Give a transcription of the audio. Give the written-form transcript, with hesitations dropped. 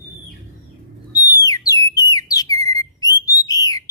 (no speech)